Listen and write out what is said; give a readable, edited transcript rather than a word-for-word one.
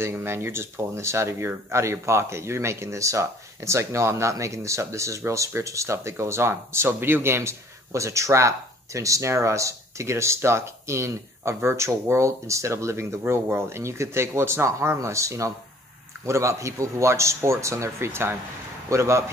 Thinking, man, you're just pulling this out of your pocket. You're making this up. It's like, no, I'm not making this up. This is real spiritual stuff that goes on. So video games was a trap to ensnare us, to get us stuck in a virtual world instead of living the real world. And you could think, well, it's not harmless. You know, what about people who watch sports on their free time? What about